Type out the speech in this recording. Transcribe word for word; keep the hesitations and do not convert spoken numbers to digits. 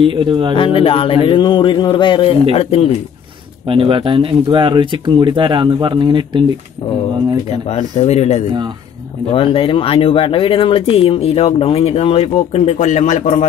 ഒരുപാട് ആളുടെ ഒരു നൂറ് ഇരുന്നൂറ് പേര് അടുത്തുണ്ട്. അനുപേട്ടൻ എനിക്ക് വേറൊരു ചിക്കൻ കൂടി തരാന്ന് പറഞ്ഞിങ്ങനെ ഇട്ടുണ്ട്. അപ്പൊ അടുത്ത വരുമല്ലോ അത്. അപ്പൊ എന്തായാലും അനൂപേട്ടന്റെ വീഡിയോ നമ്മൾ ചെയ്യും. ഈ ലോക്ക്ഡൌൺ കഴിഞ്ഞിട്ട് നമ്മളൊരു പോക്കുണ്ട് കൊല്ലം മലപ്പുറം.